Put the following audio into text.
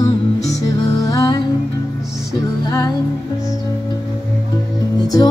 Civilized, civilized. They don't.